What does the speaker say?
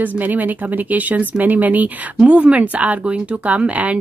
Many, many communications, many, many movements are going to come, and